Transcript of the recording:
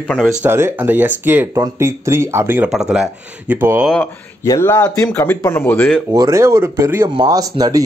பண்ண வச்சிட்டாரு அந்த SK23 அப்படிங்கிற படத்தில். இப்போது எல்லாத்தையும் கமிட் பண்ணும்போது ஒரே ஒரு பெரிய மாஸ் நடி.